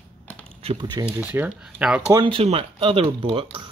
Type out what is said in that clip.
Triple changes here. Now, according to my other book,